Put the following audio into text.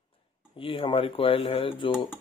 ये हमारी कॉइल है जो।